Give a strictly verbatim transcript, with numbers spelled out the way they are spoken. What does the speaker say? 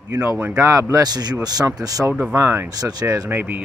You know, when God blesses you with something so divine, such as maybe